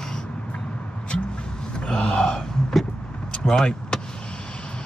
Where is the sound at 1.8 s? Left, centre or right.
Left.